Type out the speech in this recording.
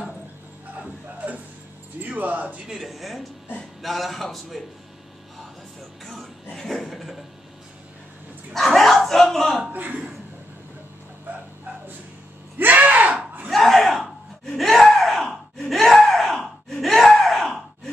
Do you need a hand? No, I'm sweet. Oh, that felt good. Let's go. I helped someone! Yeah! Yeah! Yeah! Yeah! Yeah!